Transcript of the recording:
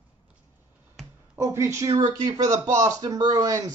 O-Pee-Chee rookie for the Boston Bruins,